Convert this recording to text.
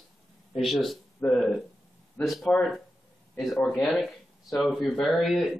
It's just this part is organic, so if you bury it,